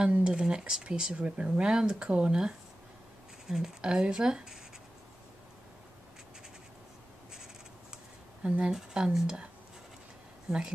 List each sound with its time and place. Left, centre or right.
0.0 s speech: centre
8.4 s speech: centre